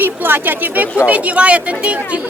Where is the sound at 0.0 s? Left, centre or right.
Right.